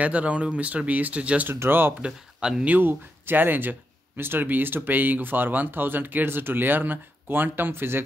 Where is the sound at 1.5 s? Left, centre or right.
Right.